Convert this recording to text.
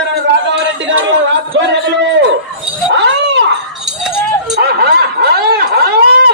రాఘవరెడ్డి గారు ఆధ్వర్యంలో.